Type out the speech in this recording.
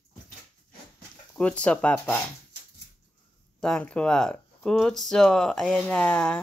Goed zo, Papa. Dank u wel. Goed zo. Ayan na.